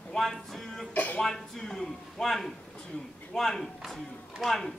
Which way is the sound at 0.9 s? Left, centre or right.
Left.